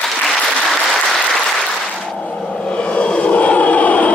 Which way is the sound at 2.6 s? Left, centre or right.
Left.